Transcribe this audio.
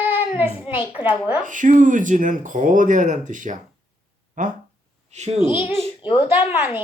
Snake라고요? Huge는 거대하다는 뜻이야. 어? Huge. 이 요다만해요.